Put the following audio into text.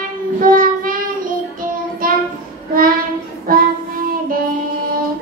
One for my little star, one for my day.